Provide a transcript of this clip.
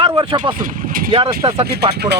4 वर्षापासून या रस्त्यासाठी पाठपुरावा.